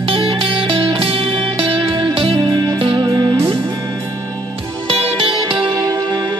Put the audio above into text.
(no speech)